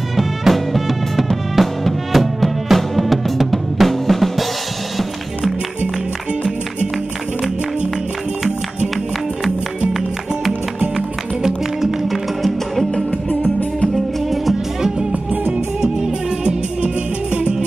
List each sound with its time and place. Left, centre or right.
0.1 s music: centre
11.4 s music: centre
13.9 s music: centre
16.4 s music: right